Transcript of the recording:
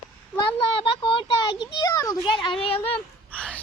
Vallahi bak orada gidiyor. Gel arayalım.